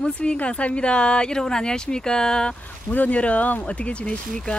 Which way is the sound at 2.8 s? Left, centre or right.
Left.